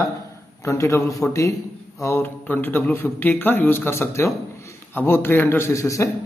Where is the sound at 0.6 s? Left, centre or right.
Left.